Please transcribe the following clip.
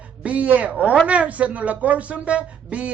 BA honours എന്നുള്ള കോഴ്സുണ്ട്, BA.